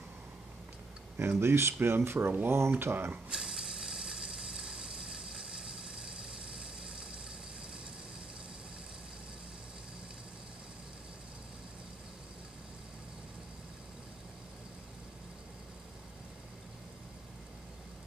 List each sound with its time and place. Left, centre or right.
1.4 s speech: right
3.3 s ratchet: centre